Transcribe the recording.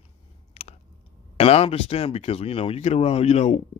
And I understand because, you know, you get around, you know,